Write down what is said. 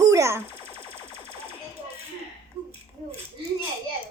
Góra. Nie, yellow.